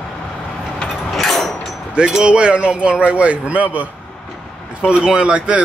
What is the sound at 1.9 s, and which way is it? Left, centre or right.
Speech, centre.